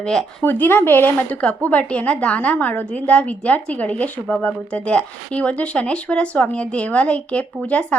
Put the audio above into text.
ಉದ್ದಿನ ಬೇಳೆ ಮತ್ತು ಕಪ್ಪು ಬಟ್ಟೆಯನ್ನು ದಾನ ಮಾಡೋದ್ರಿಂದ ವಿದ್ಯಾರ್ಥಿಗಳಿಗೆ ಶುಭವಾಗುತ್ತದೆ. ಈ ಒಂದು ಶನೇಶ್ವರ ಸ್ವಾಮಿಯ ದೇವಾಲಯಕ್ಕೆ ಪೂಜಾ.